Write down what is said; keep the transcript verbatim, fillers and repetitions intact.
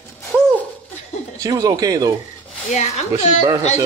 Whew. She was okay though. Yeah, I'm good. But she burned herself.